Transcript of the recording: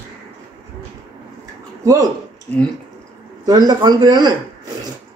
Wow. Tuan da kaun kure na.